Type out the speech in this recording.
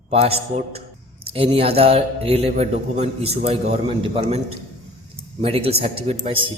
Passport, any other relevant document issue by government department, medical certificate by.